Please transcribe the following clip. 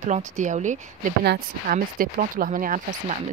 Plantes ديالي البنات، عملت des plantes والله ماني عارفه اسمع.